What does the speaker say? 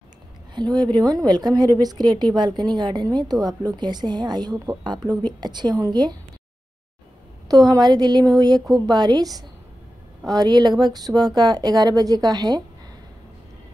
Hello everyone, welcome है Ruby's creative balcony garden में। तो आप लोग कैसे हैं? I hope आप लोग भी अच्छे होंगे। तो हमारी दिल्ली में हुई है खूब बारिश और ये लगभग सुबह का 11 बजे का है।